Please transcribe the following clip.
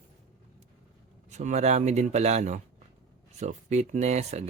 So marami din pala, no? So fitness,